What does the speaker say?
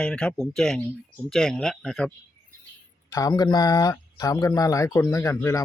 นะครับ ผมแจ้งแล้วนะครับ ถามกันมาหลายคนเหมือนกันเวลา